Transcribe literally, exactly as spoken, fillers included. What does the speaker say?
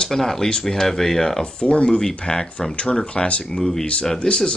But not least, we have a, uh, a four-movie pack from Turner Classic Movies. Uh, this is